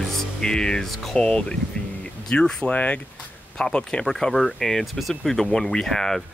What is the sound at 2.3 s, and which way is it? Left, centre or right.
Speech, left.